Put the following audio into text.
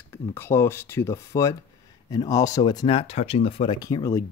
And close to the foot, and also it's not touching the foot. I can't really